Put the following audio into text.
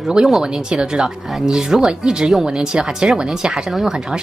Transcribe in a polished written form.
如果用过稳定器都知道，你如果一直用稳定器的话，其实稳定器还是能用很长时。